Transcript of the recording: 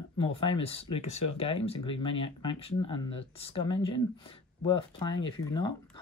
More famous Lucasfilm games include Maniac Mansion and the SCUMM Engine. Worth playing if you've not.